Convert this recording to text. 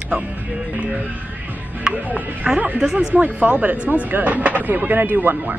Oh. I don't, it doesn't smell like fall, but it smells good. Okay, we're going to do one more.